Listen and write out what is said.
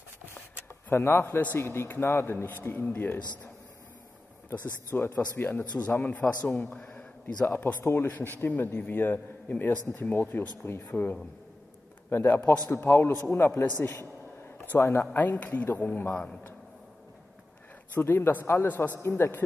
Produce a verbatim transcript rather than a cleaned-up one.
Vernachlässige die Gnade nicht, die in dir ist. Das ist so etwas wie eine Zusammenfassung dieser apostolischen Stimme, die wir im ersten Timotheusbrief hören. Wenn der Apostel Paulus unablässig zu einer Eingliederung mahnt, zu dem, dass alles, was in der